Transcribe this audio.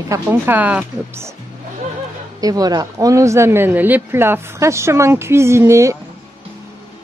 ขอบคุณค่ะ. Oups. Et voilà, on nous amène les plats fraîchement cuisinés.